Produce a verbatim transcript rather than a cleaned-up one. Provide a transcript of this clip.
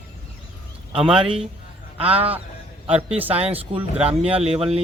અમારી આ અર્પી સાયન્સ સ્કૂલ ગ્રામ્ય લેવલની.